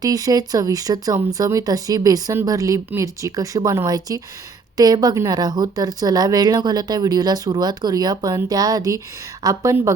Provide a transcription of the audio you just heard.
अतिशय चविष्ट चमचमीत अशी बेसन भरली मिरची कशी बनवायची ते बघणार आहोत. तर चला वेळ न घालवता व्हिडिओला सुरुवात करूया. पण त्याआधी आपण.